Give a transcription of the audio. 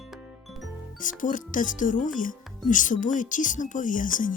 Спорт та здоров'я між собою тісно пов'язані.